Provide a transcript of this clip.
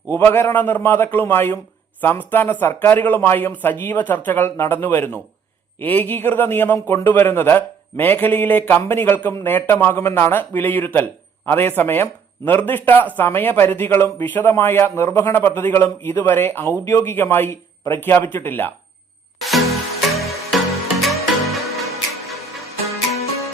ഉപകരണ നിർമ്മാതാക്കളുമായും സംസ്ഥാന സർക്കാരുകളുമായും സജീവ ചർച്ചകൾ നടന്നുവരുന്നു. ഏകീകൃത നിയമം കൊണ്ടുവരുന്നത് മേഖലയിലെ കമ്പനികൾക്കും നേട്ടമാകുമെന്നാണ് വിലയിരുത്തൽ. അതേസമയം, നിർദ്ദിഷ്ട സമയപരിധികളും വിശദമായ നിർവഹണ പദ്ധതികളും ഇതുവരെ ഔദ്യോഗികമായി പ്രഖ്യാപിച്ചിട്ടില്ല.